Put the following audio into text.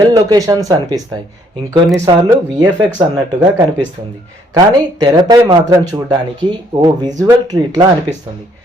Locations అనిపిస్తాయి. ఇంకొన్నిసార్లు VFX అన్నట్టుగా కనిపిస్తుంది. కానీ తెరపై మాత్రం చూడడానికి ఓ విజువల్ ట్రీట్లా అనిపిస్తుంది.